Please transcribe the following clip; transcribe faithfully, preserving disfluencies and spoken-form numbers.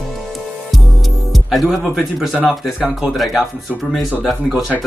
I do have a fifteen percent off discount code that I got from Supermade, so definitely go check